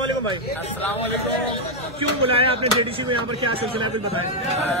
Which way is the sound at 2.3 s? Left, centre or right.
Right.